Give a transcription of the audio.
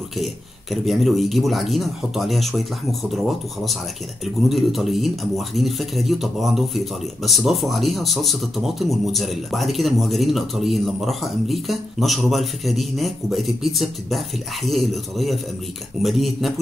تركيا. كانوا بيعملوا إيه؟ يجيبوا العجينة ويحطوا عليها شوية لحم وخضروات وخلاص على كده. الجنود الإيطاليين قاموا واخدين الفكرة دي وطبقوها عندهم في إيطاليا، بس ضافوا عليها صلصه الطماطم والموتزاريلا. بعد كده المهاجرين الإيطاليين لما راحوا أمريكا نشروا بقى الفكرة دي هناك، وبقت البيتزا بتتباع في الاحياء الإيطالية في أمريكا. ومدينة نابولي.